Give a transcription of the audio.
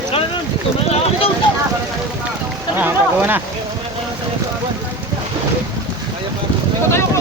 Ah, pagawa na.